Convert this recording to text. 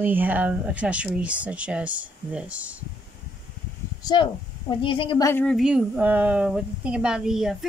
We have accessories such as this. So, what do you think about the review? What do you think about the